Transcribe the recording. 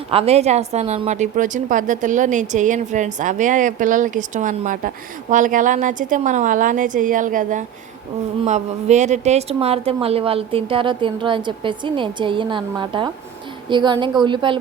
అవే చేస్తాను అనమాట. ఇప్పుడు వచ్చిన పద్ధతుల్లో నేను చెయ్యను ఫ్రెండ్స్, అవే పిల్లలకి ఇష్టం అనమాట. వాళ్ళకి ఎలా నచ్చితే మనం అలానే చెయ్యాలి కదా. వేరే టేస్ట్ మారితే మళ్ళీ వాళ్ళు తింటారో తినరో అని చెప్పేసి నేను చెయ్యను అనమాట. ఇదిగోండి ఇంకా ఉల్లిపాయలు.